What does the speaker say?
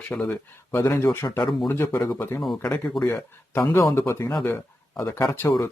வருஷம் அல்லது 15 வருஷம் டர்ம் முடிஞ்ச பிறகு பார்த்தீங்கன்னா உங்களுக்கு கிடைக்கக்கூடிய தங்கம் வந்து பார்த்தீங்கன்னா அதை கரைச்ச ஒரு